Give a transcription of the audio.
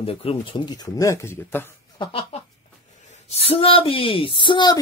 근데 그러면 전기 존나 약해지겠다. 승압이.